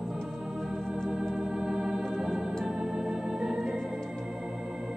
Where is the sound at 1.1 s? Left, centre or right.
Centre.